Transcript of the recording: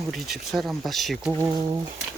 우리 집사람 밭이고.